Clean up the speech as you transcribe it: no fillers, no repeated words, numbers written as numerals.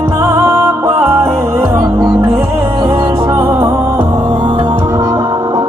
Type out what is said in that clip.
না পায় অন্বেষণ।